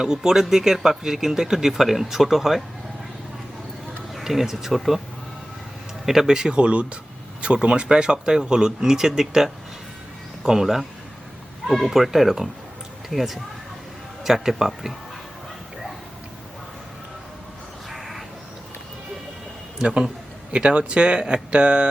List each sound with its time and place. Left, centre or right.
0.0 s speech: centre
4.1 s speech: centre
6.1 s speech: centre
6.6 s speech: right; by 14.9 s centre
17.8 s a sound: centre
19.8 s speech: centre